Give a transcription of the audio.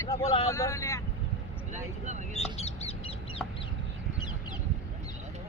બોલ આયા.